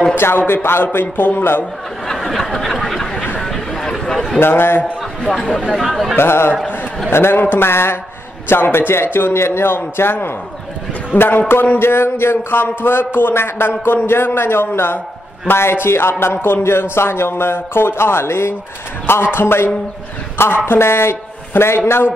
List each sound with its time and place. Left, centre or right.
0.1 s a man's voice: left
2.2 s a sound: centre
4.4 s a man's voice: left
5.2 s speech: centre
6.1 s a man's voice: left